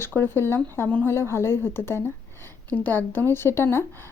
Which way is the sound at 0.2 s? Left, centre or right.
Left.